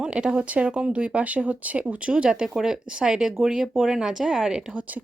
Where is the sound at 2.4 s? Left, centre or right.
Centre.